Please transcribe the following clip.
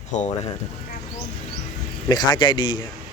ห่อนะฮะ แม่ค้าใจดีฮะ